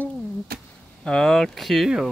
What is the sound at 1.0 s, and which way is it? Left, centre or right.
Speech, centre.